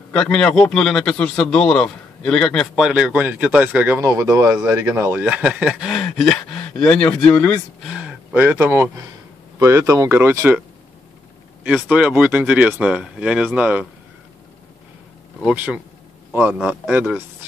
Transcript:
Как меня гопнули на 560 долларов, или как мне впарили какое-нибудь китайское говно, выдавая за оригинал. Я не удивлюсь, поэтому, короче, история будет интересная. Я не знаю. В общем, ладно, адрес.